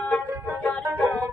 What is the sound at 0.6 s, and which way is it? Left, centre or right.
Music, left.